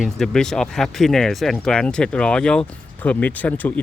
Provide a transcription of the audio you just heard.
The Bridge of Happiness and granted royal permission to.